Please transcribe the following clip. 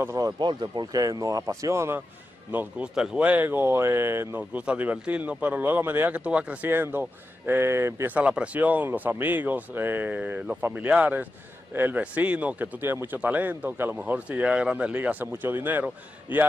Otro deporte, porque nos apasiona, nos gusta el juego, nos gusta divertirnos, pero luego a medida que tú vas creciendo, empieza la presión, los amigos, los familiares, el vecino, que tú tienes mucho talento, que a lo mejor si llega a Grandes Ligas hace mucho dinero, y